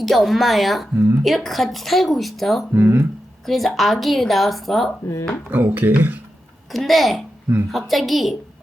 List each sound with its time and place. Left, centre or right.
0.0 s speech: centre
0.9 s speech: right
1.2 s speech: centre
2.7 s speech: right
3.4 s speech: centre
5.5 s speech: right
6.7 s speech: centre